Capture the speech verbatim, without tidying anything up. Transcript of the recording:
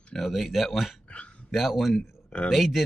No, they that one, that one, Um, they did.